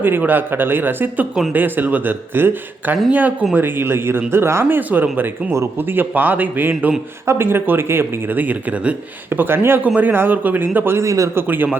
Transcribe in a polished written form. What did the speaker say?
விரிகுடா கடலை ரசித்து கொண்டே செல்வதற்கு கன்னியாகுமரியில் இருந்து ராமேஸ்வரம் வரைக்கும் ஒரு புதிய பாதை வேண்டும் அப்படிங்கிற கோரிக்கை அப்படிங்கிறது இருக்கிறது. இப்போ கன்னியாகுமரி, நாகர்கோவில் இந்த பகுதியில் இருக்கக்கூடிய